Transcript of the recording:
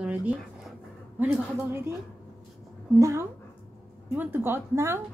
Already? Want to go out already? Now? You want to go out now?